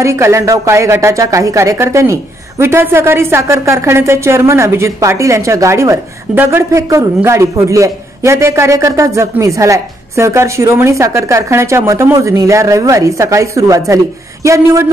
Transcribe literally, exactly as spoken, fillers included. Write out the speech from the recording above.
कल्याणराव काळे गटाच्या काही कार्यकर्त्यांनी विठ्ठल सहकारी साखर कारखान्याचे चेअरमन अभिजित पाटील यांच्या गाडीवर दगडफेक करून गाडी फोडली आहे. यात एक कार्यकर्ता जखमी झालाय. सहकार शिरोमणी साखर कारखान्याच्या मतमोजणीला रविवारी सकाळी सुरुवात झाली. या निवडणूक.